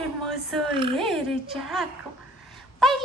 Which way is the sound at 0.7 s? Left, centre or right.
Centre.